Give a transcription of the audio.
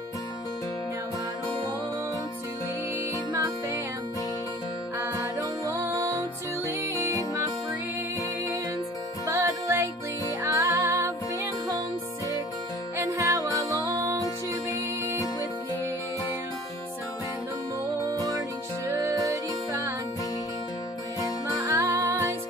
Now I don't want to leave my family, I don't want to leave my friends, but lately I've been homesick, and how I long to be with him. So in the morning should you find me with my eyes